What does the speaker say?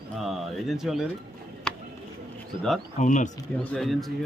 Agency వాళ్ళు లేరు? సిద్ధార్థ్? ఉన్నారు సార్. ఏజెన్సీ.